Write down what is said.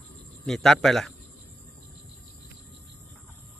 นี่ตัดไปละ